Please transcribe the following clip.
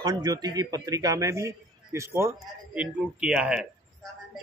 अखंड ज्योति की पत्रिका में भी इसको इंक्लूड किया है।